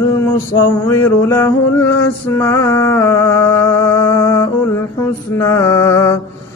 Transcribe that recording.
المصور له الأسماء الحسنى.